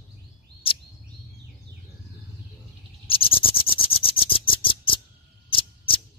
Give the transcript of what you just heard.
(no speech)